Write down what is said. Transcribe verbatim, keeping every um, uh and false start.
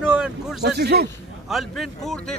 Kurse si Albin Kurti.